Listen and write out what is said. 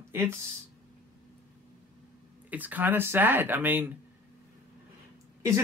It's kind of sad. I mean, is it